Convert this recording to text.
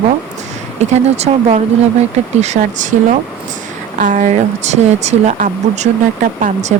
এখানে হচ্ছে আমার বড় দুলাভাই একটা টি শার্ট ছিল, আর হচ্ছে ছিল আব্বুর জন্য একটা পাঞ্জাবি।